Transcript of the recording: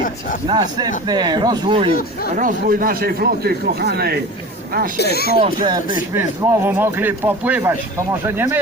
Następny rozwój naszej floty kochanej. Nasze to, żebyśmy znowu mogli popływać. To może nie my.